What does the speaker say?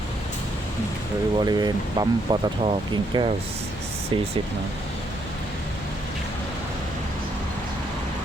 นี่คือบริเวณปั๊มปตทกิ่งแก้ว 40 นะ